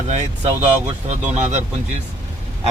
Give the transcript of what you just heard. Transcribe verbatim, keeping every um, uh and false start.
आज आहे चौदा ऑगस्ट दोन हजार पंचवीस.